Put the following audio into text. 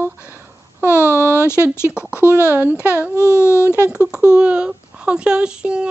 啊，小鸡哭哭了，你看，它哭哭了，好伤心。